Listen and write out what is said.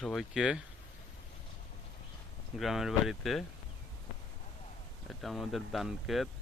সবাইকে গ্রামের বাড়িতে। এটা আমাদের ধান ক্ষেত।